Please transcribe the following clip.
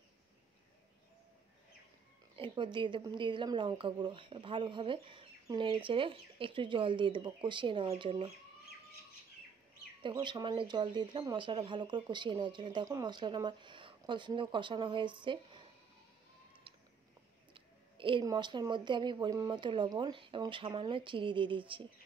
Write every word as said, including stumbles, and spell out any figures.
এরপর দিয়ে দেবো দিয়ে দিলাম লঙ্কা গুঁড়ো। ভালোভাবে নেড়ে চেড়ে একটু জল দিয়ে দেবো কষিয়ে নেওয়ার জন্য। দেখো, সামান্য জল দিয়ে দিলাম মশলাটা ভালো করে কষিয়ে নেওয়ার জন্য। দেখো, মশলাটা আমার কত সুন্দর কষানো হয়ে এসছে। এর মশলার মধ্যে আমি পরিমাণ মতো লবণ এবং সামান্য চিনি দিয়ে দিচ্ছি।